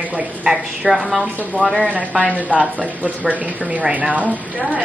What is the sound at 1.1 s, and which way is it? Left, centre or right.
Speech, right.